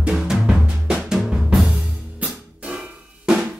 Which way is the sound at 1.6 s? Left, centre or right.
Right.